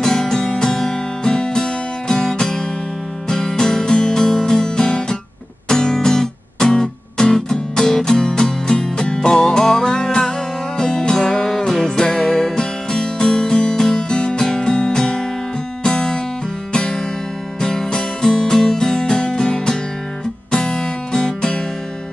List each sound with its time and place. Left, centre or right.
0.0 s music: centre